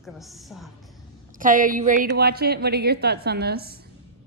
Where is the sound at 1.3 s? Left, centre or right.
Right.